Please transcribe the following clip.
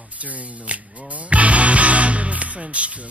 During the war, a little French girl.